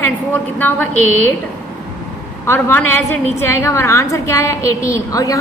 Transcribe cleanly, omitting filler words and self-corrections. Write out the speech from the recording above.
And 4 कितना होगा 8 और 1 एज नीचे आएगा। हमारा आंसर क्या है 18। और यहाँ।